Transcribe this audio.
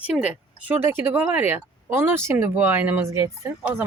Şimdi şuradaki duba var ya, onu şimdi bu aynamız geçsin. O zaman.